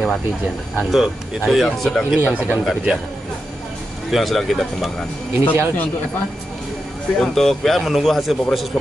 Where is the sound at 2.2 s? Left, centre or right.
Right.